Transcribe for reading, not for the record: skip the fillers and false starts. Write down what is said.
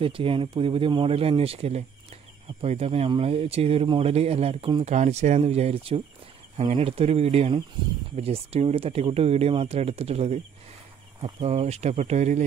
Set ചെയ്യാൻ പുതിയ പുതിയ മോഡൽ അന്വേഷിക്കല്ലേ. അപ്പോൾ ഇതപ്പോൾ നമ്മൾ ചെയ്തൊരു മോഡൽ എല്ലാവർക്കും ഒന്ന് കാണിച്ചു തരാമെന്ന് വിചാരിച്ചു. അങ്ങനെ എടുത്തൊരു വീഡിയോ ആണ്. അപ്പോൾ ജസ്റ്റ് ഒരു തട്ടിക്കൂട്ട് വീഡിയോ മാത്രമേ എടുത്തിട്ടുള്ളത്. അപ്പോൾ ഇഷ്ടപ്പെട്ടവർ.